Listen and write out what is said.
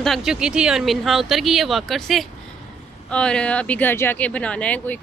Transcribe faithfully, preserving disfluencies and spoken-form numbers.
थक चुकी थी और मिन्हा उतर गई है वॉकर से और अभी घर जाके बनाना है कोई।